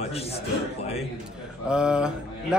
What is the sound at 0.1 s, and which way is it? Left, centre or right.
Speech, left.